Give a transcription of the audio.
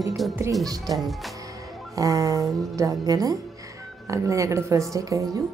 എനിക്ക് ഒത്തിരി ഇഷ്ടമായി. ആൻഡ് അങ്ങനെ ഞങ്ങളുടെ ഫസ്റ്റ് ഡേ കഴിഞ്ഞു.